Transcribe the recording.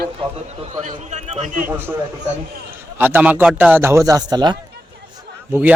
आता माका वाटतं धावत असताला, बघूया.